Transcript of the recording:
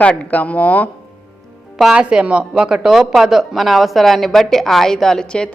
ఖడ్గమో పాసెమో ఒకటో పదో మన అవసరాన్ని బట్టి ఆయుధాలు చేతిలో.